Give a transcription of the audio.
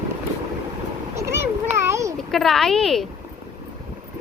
ఇక్కడ రాయి.